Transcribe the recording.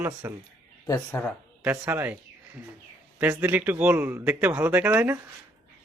আছেন? পেঁচ ছাড়া। প্যাচ ছাড়াই? প্যাচ দিলে একটু গোল দেখতে ভালো দেখা যায় না?